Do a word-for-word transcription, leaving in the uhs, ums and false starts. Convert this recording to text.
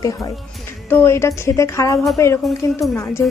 হয়। তো এটা খেতে খারাপ হবে এরকম কিন্তু না। যেহেতু।